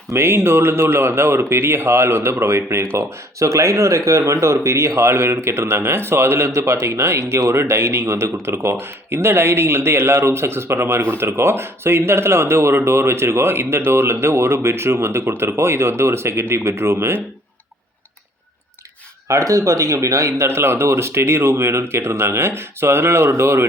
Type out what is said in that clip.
Main டோர்லேருந்து உள்ள வந்தால் ஒரு பெரிய ஹால் வந்து ப்ரொவைட் பண்ணியிருக்கோம். ஸோ கிளைண்டோட ரெக்குயர்மெண்ட் ஒரு பெரிய ஹால் வேணும்னு கேட்டிருந்தாங்க. ஸோ அதுலேருந்து பார்த்தீங்கன்னா இங்கே ஒரு டைனிங் வந்து கொடுத்துருக்கோம். இந்த டைனிங்லேருந்து எல்லா ரூம்ஸ் அக்சஸ் பண்ணுற மாதிரி கொடுத்துருக்கோம். ஸோ இந்த இடத்துல வந்து ஒரு டோர் வச்சுருக்கோம். இந்த டோர்லேருந்து ஒரு பெட்ரூம் வந்து கொடுத்துருக்கோம். இது வந்து ஒரு செகண்டரி பெட்ரூமு. அடுத்தது பார்த்திங்க அப்படின்னா இந்த இடத்துல வந்து ஒரு ஸ்டடி ரூம் வேணும்னு கேட்டிருந்தாங்க. ஸோ அதனால் ஒரு டோர்.